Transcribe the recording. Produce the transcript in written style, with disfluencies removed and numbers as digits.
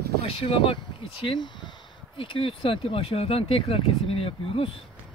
Aşılamak için 2-3 santim aşağıdan tekrar kesimini yapıyoruz.